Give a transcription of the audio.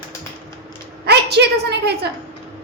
ऐ छी, तसं नाही खायचं.